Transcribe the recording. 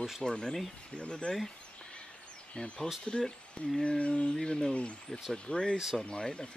Bushlore Mini the other day and posted it, and even though it's a gray sunlight, I